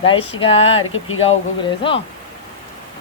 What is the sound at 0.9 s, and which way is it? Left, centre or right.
Speech, left.